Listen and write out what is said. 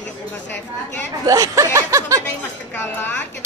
Που μαζεύτηκε. Και εύχομαι να είμαστε καλά και